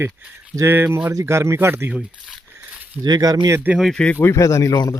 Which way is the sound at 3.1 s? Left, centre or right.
Right.